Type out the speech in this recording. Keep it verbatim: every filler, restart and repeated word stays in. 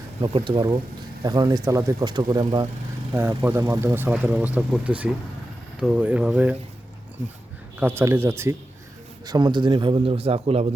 আমরা করতে পারবো। এখন নিচতলাতে কষ্ট করে আমরা পর্দার মাধ্যমে সালাতের ব্যবস্থা করতেছি। তো এভাবে কাজ চালিয়ে যাচ্ছি। সম্মানিত দিনী ভাই বোনদের কাছে আকুল আবেদন।